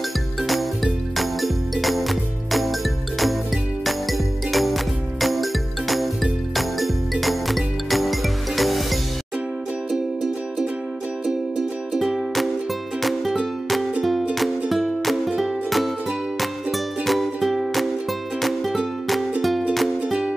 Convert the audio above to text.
(no speech)